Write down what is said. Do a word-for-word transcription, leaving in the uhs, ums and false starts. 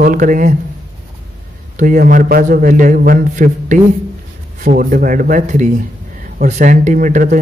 Solve करेंगे तो ये हमारे पास जो वैल्यू आएगी one fifty four divide by three और सेंटीमीटर तो।